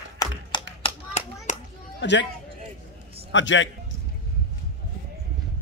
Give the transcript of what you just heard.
Hi, Jack. Hi, Jack.